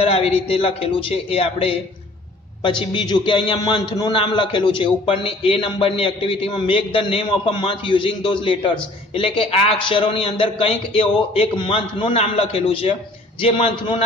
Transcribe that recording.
આવી રીતે લખેલું છે એ આપણે. પછી બીજું કે અહીંયા મંથનું નામ લખેલું છે ઉપરની એ નંબરની એક્ટિવિટીમાં, "Make the name of a month using those letters." એટલે કે આ અક્ષરોની અંદર કંઈક એવો એક મંથનું નામ લખેલું છે, જે મંથનું.